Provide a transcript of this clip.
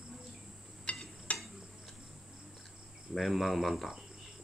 Memang mantap.